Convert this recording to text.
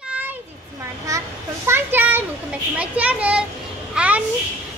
Guys, it's Manha from Fun Time. Welcome back to my channel. And